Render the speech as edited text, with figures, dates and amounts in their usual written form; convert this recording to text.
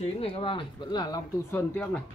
9 này các bác này, vẫn là Long Tu Xuân tiếp này.